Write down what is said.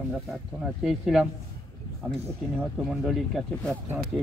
আমরা প্রার্থনা চেয়েছিলাম। আমি প্রতিনিয়ত মণ্ডলীর কাছে প্রার্থনা চেয়ে।